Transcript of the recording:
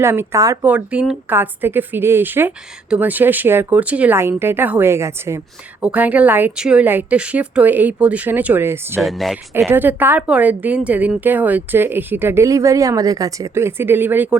আমি তারপর দিন কাজ থেকে ফিরে এসে তোমার সাথে শেয়ার করছি যে লাইনটা এটা হয়ে গেছে। ওখানে একটা লাইট ছিল, ওই লাইটটা শিফট হয়ে এই পজিশনে চলে এসছে। এটা হচ্ছে তারপরের দিন যেদিনকে হয়েছে এসিটা ডেলিভারি আমাদের কাছে। তো এসি ডেলিভারি।